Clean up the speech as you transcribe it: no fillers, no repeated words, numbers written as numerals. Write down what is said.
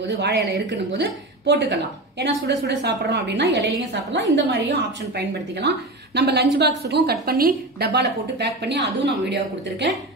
வாழை இலை இருக்குன்னும் போது போட்டுக்கலாம். ஏன்னா சுட சுட சாப்பிட்றோம் அப்படின்னா இலையிலையும் சாப்பிடலாம். இந்த மாதிரியும் ஆப்ஷன் பயன்படுத்திக்கலாம். நம்ம லஞ்ச் பாக்ஸுக்கும் கட் பண்ணி டப்பால போட்டு பேக் பண்ணி அதுவும் நான் வீடியோ கொடுத்துருக்கேன்.